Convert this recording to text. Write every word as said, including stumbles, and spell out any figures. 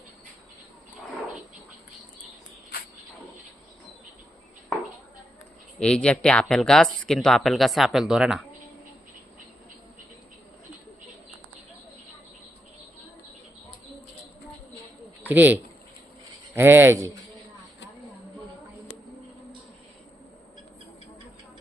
এই যে একটি আপেল গাছ, কিন্তু আপেল গাছে আপেল ধরে না। কিরে, এই যে।